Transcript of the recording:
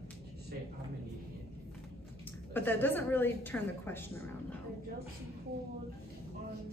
Say I'm an idiot. But that doesn't really turn the question around though. The jokes he pulled on.